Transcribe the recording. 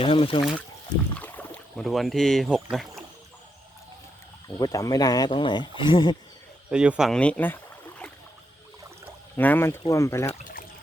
ท่านผู้ชมครับ มาดูวันที่6นะ ผมก็จำไม่ได้นะตรงไหน จะอยู่ฝั่งนี้นะ น้ำมันท่วมไปแล้ว